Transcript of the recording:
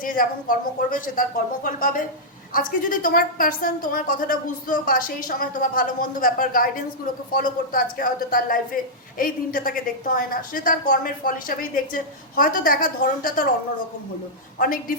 যে যেমন কর্ম করবে সে তার কর্মফল পাবে। আজকে যদি তোমার পার্সন তোমার কথাটা বুঝতো বা সেই সময় তোমার ভালো মন্দ ব্যাপার গাইডেন্সগুলোকে ফলো করতো, আজকে হয়তো তার লাইফে এই দিনটা তাকে দেখতে হয় না। সে তার কর্মের ফল হিসাবেই দেখছে, হয়তো দেখার ধরনটা তার অন্যরকম হলো, অনেক।